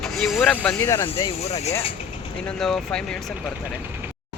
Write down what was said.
ಈ ಊರಾಗ ಬಂದಿದಾರಂತೆ. ಈ ಊರಾಗೆ ಇನ್ನೊಂದು 5 ಮಿನಿಟ್ಸಲ್ಲಿ ಬರ್ತಾರೆ.